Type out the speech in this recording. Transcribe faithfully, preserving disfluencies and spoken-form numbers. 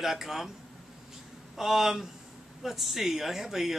Dot com. Um, let's see. I have a.